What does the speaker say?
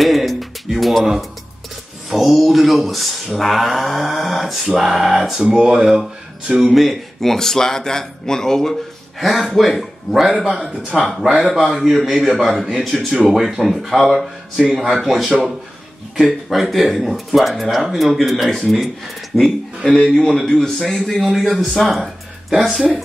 Then you want to fold it over, slide, slide some more to me. You want to slide that one over halfway, right about at the top, right about here, maybe about an inch or two away from the collar seam, high point shoulder. Okay, right there. You want to flatten it out, you know, get it nice and neat. And then you want to do the same thing on the other side. That's it.